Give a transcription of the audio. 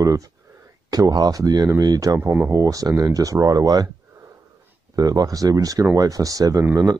Of kill half of the enemy, jump on the horse, and then just ride away. But like I said, we're just going to wait for 7 minutes.